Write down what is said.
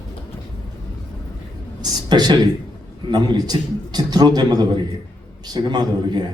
Specially ನಮಗೆ ಚಿತ್ರೋದ್ಯಮದವರಿಗೆ, ಸಿನಿಮಾದವರಿಗೆ.